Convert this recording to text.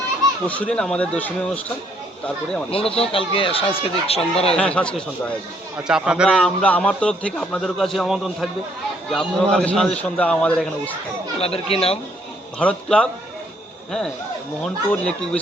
পরশুদিন আমাদের দশমী অনুষ্ঠান, তারপরে আমাদের মূলত কালকে সাংস্কৃতিক সন্ধ্যার আয়োজন। হ্যাঁ, সাংস্কৃতিক সন্ধ্যা আয়োজন। আচ্ছা, আপনাদের আমরা আমার তরফ থেকে আপনাদের কাছে আমন্ত্রণ থাকবে যে আপনারা কালকে সাংস্কৃতিক সন্ধ্যা আমাদের এখানে উপস্থিত থাকবে। ক্লাবের কি নাম? ভারত ক্লাব, হ্যাঁ, মোহনপুর ইলেকট্রিক।